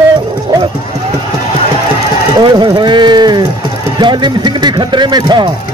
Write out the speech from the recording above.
ओए होए होए, जालिम सिंह भी खतरे में था।